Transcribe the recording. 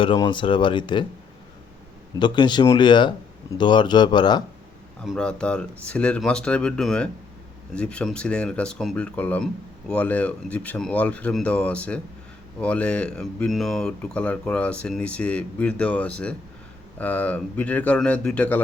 রহমান স্যারের বাড়িতে, দক্ষিণ শিমুলিয়া, দোহার জয়পাড়া। আমরা তার ছেলের মাস্টার বেডরুমে জিপসাম সিলিংয়ের কাজ কমপ্লিট করলাম। ওয়ালে জিপসাম ওয়াল ফ্রেম দেওয়া আছে, ওয়ালে ভিন্ন একটু কালার করা আছে, নিচে বিট দেওয়া আছে। বিটের কারণে দুইটা কালার।